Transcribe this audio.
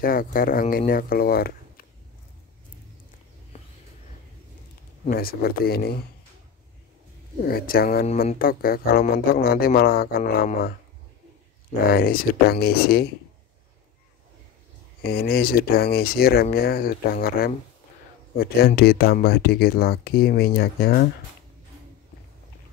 Agar anginnya keluar. Nah, seperti ini. Jangan mentok ya, kalau mentok nanti malah akan lama. Nah, ini sudah ngisi. Ini sudah ngisi remnya, sudah ngerem. Kemudian ditambah dikit lagi minyaknya.